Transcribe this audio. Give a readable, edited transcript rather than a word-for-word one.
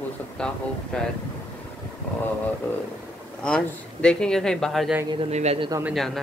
हो सकता हो शायद। और आज देखेंगे कहीं बाहर जाएंगे तो नहीं, वैसे तो हमें जाना।